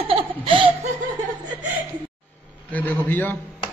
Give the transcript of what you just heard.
तो देखो भैया।